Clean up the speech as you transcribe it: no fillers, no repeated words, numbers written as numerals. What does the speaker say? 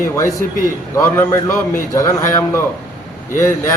YCP గవర్నమెంట్లో, మీ జగన్ హయాంలో ఏ న్యాయ